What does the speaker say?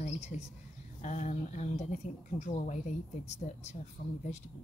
Pollinators, and anything that can draw away the aphids that from your vegetables.